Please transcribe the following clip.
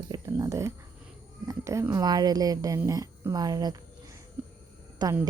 കിട്ടുന്നത്. എന്നിട്ട് വാഴയിലയിൽ തന്നെ വാഴ തണ്ട്.